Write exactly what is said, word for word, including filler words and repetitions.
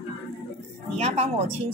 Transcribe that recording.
你要帮我清。